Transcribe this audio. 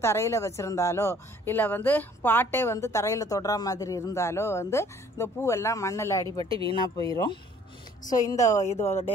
தரையில் வச்சுருந்தாலோ இல்லை வந்து பாட்டே வந்து தரையில் தொடுற மாதிரி இருந்தாலோ வந்து இந்த பூவெல்லாம் மண்ணில் அடிபட்டு வீணாக போயிடும். ஸோ இந்த இதோட.